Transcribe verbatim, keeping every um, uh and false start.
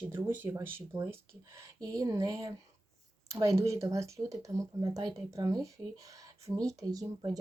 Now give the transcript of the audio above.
Друзі, ваші близькі і не байдужі до вас люди, тому пам'ятайте і про них і вмійте їм подякувати.